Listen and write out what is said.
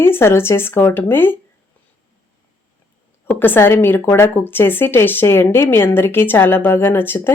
Serve చేసుకోవటమే. ఒక్కసారి మీరు కూడా కుక్ చేసి టేస్ట్ చేయండి, మీ అందరికీ చాలా బాగా నచ్చుతాయి.